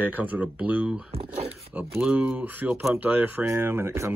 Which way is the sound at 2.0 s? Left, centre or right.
Right.